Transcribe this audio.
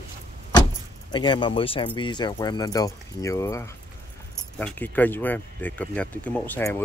Anh em mà mới xem video của em lần đầu thì nhớ đăng ký kênh của em để cập nhật những cái mẫu xe mới.